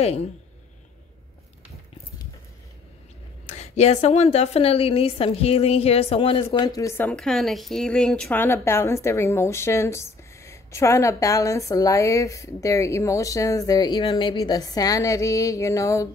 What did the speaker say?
Yeah, someone definitely needs some healing here. Someone is going through some kind of healing, trying to balance their emotions, trying to balance life, their emotions, their even maybe the sanity, you know.